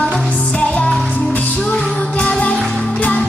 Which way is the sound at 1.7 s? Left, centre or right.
Centre.